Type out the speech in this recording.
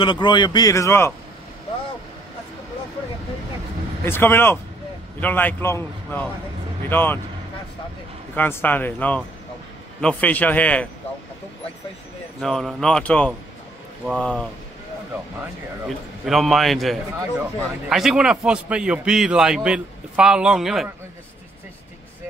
Gonna grow your beard as well? No, that's coming off when I get paid next. It's coming off? Yeah. You don't like long? No. You don't? Can't stand it. You can't stand it, no. No. No facial hair? No, I don't like facial hair. No, no, not at all. Wow. I don't mind it. You don't mind it? I don't mind it. I think when I first met your beard, like, bit far long, isn't it? Apparently the statistics say